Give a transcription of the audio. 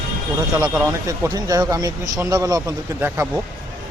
ওঠা চলা করা অনেকটাই কঠিন। যাই হোক, আমি একদিন সন্ধ্যাবেলা আপনাদেরকে দেখাবো।